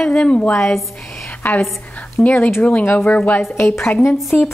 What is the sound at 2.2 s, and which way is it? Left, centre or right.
Speech, left.